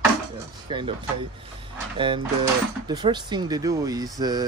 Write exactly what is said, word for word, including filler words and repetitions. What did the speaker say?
Yeah, it's kind of okay. And uh, the first thing they do is uh,